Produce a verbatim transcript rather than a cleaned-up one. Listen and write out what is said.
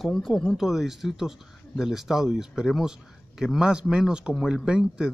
Con un conjunto de distritos del estado, y esperemos que más o menos como el veinte.